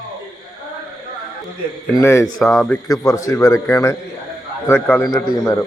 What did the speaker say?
പിന്നെ സാബിക്ക് ഫർസി ഇവരൊക്കെയാണ് കളിന്റെ ടീമേരും.